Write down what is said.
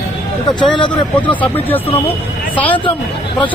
ఇంకా చేయలేదు. రేపు పొద్దున సబ్మిట్ చేస్తున్నాము. సాయంత్రం.